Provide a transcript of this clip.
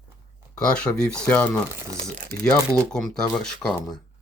Каша вівсяна з яблуком та вершками.